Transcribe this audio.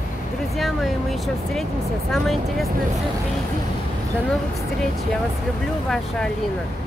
Друзья мои, мы еще встретимся. Самое интересное все впереди. До новых встреч. Я вас люблю, ваша Алина.